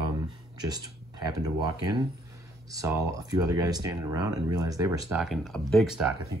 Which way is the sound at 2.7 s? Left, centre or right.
Centre.